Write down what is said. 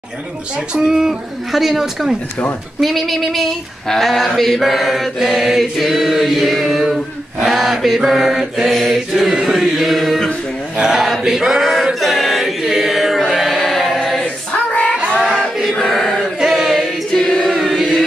Again in the 60s. How do you know it's going? It's going. Me, me, me, me, me. Happy birthday to you. Happy birthday to you. Happy birthday, dear Rex. Happy birthday to you.